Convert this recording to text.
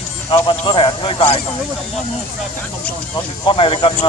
Phần cơ thể hơi dài. Con này thì cần.